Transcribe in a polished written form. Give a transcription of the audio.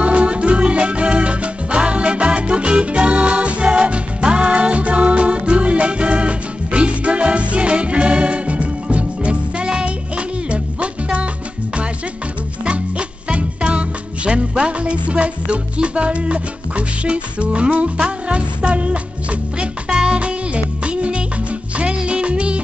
Tous les deux, voir les bateaux qui dansent. Partons tous les deux, puisque le ciel est bleu. Le soleil et le beau temps, moi je trouve ça épatant. J'aime voir les oiseaux qui volent, couchés sous mon parasol. J'ai préparé le dîner, je l'ai mis.